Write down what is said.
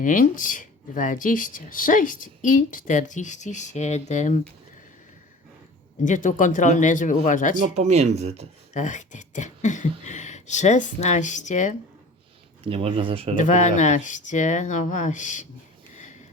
5, 26 i 47. Gdzie tu kontrolne, żeby uważać? No pomiędzy te. Ach, te. 16, Nie można za szeroko. 12, no właśnie.